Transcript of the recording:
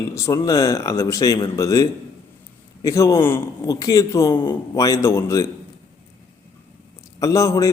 சொன்ன அந்த விஷயம் என்பது மிகவும் முக்கியத்துவம் வாய்ந்த ஒன்று. அல்லாஹுடைய